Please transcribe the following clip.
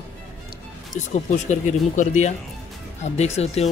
इसको पुश करके रिमूव कर दिया। आप देख सकते हो।